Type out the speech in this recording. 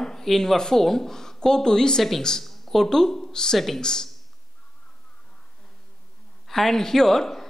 In your phone, go to the settings. Go to settings. And here